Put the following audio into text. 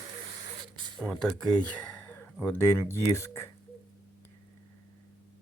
Отакий один диск.